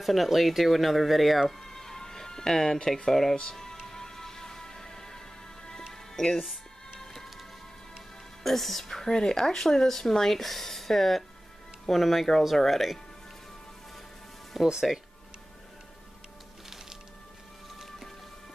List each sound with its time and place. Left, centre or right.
0.0 s speech: centre
1.6 s music: centre
3.1 s speech: centre
3.8 s music: centre
6.1 s speech: centre
6.4 s music: centre
8.5 s speech: centre
9.0 s speech: left; by 12.8 s centre
14.5 s speech: centre